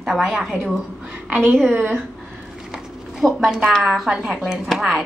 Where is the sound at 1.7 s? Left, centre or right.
Right.